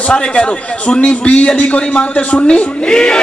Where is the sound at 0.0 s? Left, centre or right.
Left.